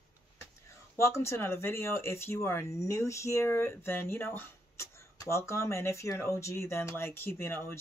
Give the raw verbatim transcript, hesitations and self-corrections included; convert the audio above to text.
Welcome to another video. If you are new here, then, you know, welcome. And if you're an O G, then like keep being an O